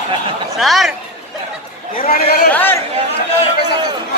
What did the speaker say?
Sir.